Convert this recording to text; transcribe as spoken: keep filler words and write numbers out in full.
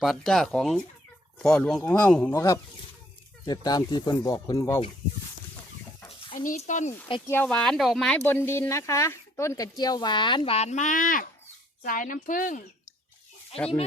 ปรัชญาของ พ่อหลวงของเฮาเนาะครับ เฮ็ดตามที่เพิ่นบอกเพิ่นเว้า อันนี้ต้นกระเจียวหวานดอกไม้บนดินนะคะ ต้นกระเจียวหวานหวานมาก สายน้ำผึ้ง อันนี้แม่